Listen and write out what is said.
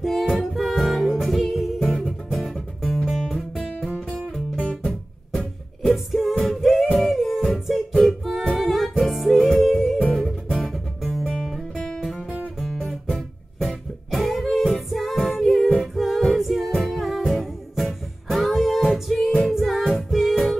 Their apology. It's convenient to keep one up your sleeve. Every time you close your eyes, all your dreams are filled.